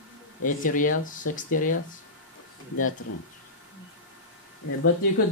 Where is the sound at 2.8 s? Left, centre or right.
Left.